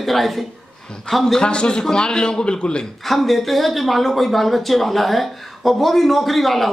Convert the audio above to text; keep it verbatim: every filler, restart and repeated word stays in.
किराए से। हम खासतौर से कुंवारे लोगों को बिल्कुल नहीं। हम देते हैं कि मान लो कोई बाल बच्चे वाला है और वो भी नौकरी वाला।